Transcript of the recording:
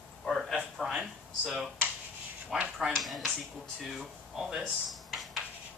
Or f prime. So y prime then is equal to all this.